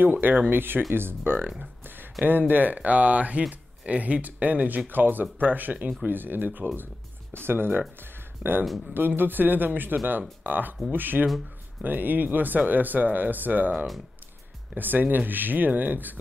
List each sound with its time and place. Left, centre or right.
0.0 s speech: right
8.0 s music: right
8.9 s speech: right